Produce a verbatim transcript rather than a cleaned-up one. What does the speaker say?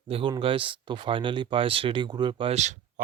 দেখুন গাইস, তো ফাইনালি পায়েস রেডি, গুড়ের পায়েস।